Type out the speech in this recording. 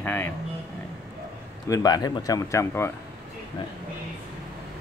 2. Nguyên bản hết 100% các bạn. Đấy.